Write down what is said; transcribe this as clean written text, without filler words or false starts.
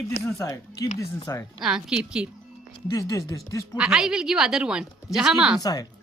Keep this inside. Keep this inside. Keep, keep. This. Put I will give other one. This keep Jahama. Inside.